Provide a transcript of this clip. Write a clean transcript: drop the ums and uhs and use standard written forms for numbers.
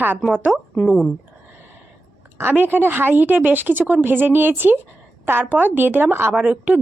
স্বাদ মতো নুন। আমি এখানে হাই হিটে বেশ কিছুক্ষণ ভেজে নিয়েছি। তারপর দিয়ে দিলাম আবারও একটু।